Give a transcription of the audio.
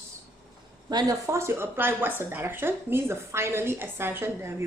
When the force you apply, what's the direction? Means the finally acceleration there will